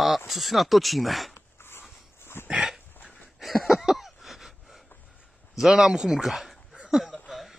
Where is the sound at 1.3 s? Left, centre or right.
Left.